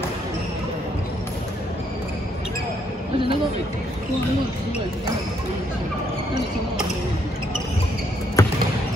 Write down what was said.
而且那个，哇，那个滋味真的很吃力气，那你抽到了没有问题。